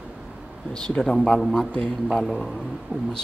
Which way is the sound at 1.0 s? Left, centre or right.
Centre.